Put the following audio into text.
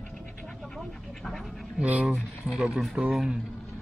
Yo, semoga beruntung.